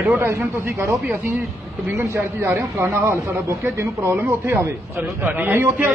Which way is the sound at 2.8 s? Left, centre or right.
Right.